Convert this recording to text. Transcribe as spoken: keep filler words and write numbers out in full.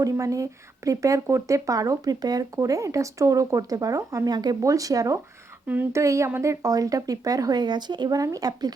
পরিমাণে প্রিপেয়ার করতে পারো, প্রিপেয়ার করে এটা স্টোরও করতে পারো। আমি আগে বলছি আরও। তো এই আমাদের অয়েলটা প্রিপেয়ার হয়ে গেছে। এবার আমি অ্যাপ্লিকেশন।